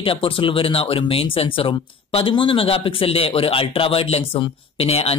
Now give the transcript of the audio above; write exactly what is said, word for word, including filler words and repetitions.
അപ്പർച്ചറിൽ വരുന്ന ഒരു മെയിൻ സെൻസറും പതിമൂന്ന് മെഗാ പിക്സലിന്റെ ഒരു അൾട്രാ വൈഡ് ലെൻസും പിന്നെ.